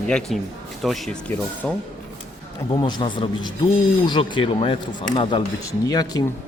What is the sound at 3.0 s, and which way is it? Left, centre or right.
Speech, centre.